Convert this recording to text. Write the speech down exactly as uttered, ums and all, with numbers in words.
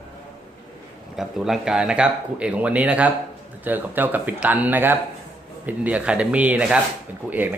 ครับดูร่างกายนะครับคู่เอกของวันนี้นะครับ เจอกับเจ้ากัปปิตันนะครับเพชรยินดีอะคาเดมี่นะครับเป็นคู่เอกนะ